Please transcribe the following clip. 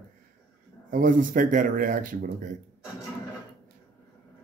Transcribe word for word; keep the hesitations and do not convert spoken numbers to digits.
I wasn't expecting that a reaction, but okay.